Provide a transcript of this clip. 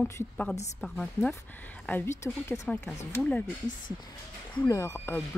38 par 10 par 29 à 8,95 €. Vous l'avez ici, couleur